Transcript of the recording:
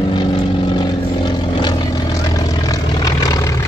(no speech)